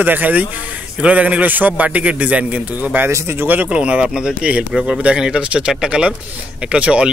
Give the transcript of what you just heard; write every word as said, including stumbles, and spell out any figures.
দেখাই দিই। এগুলো দেখেন, এগুলো সব বাটিকের ডিজাইন কিন্তু। তো ভাইদের সাথে যোগাযোগ করলে ওনারা আপনাদেরকে হেল্প করে করবে। দেখেন, এটা হচ্ছে চারটা কালার, একটা হচ্ছে।